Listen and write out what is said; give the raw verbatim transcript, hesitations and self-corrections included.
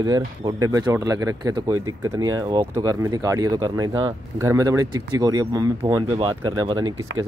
देर गोड्डे पे चोट लग रखी है तो कोई दिक्कत नहीं है, वॉक तो करनी थी, कार्डियो तो करना ही था। घर में तो बड़ी चिक चिक हो रही है, मम्मी फोन पे बात कर रहे हैं पता नहीं किसके।